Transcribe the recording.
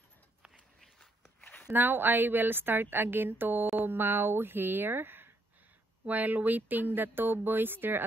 Now I will start again to mow here while waiting the two boys there.